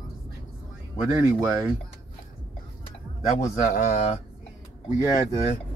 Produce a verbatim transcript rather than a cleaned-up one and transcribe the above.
But anyway, that was a, uh, we had the.